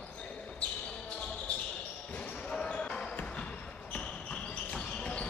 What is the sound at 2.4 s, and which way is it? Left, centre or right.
Basketball bounce, centre.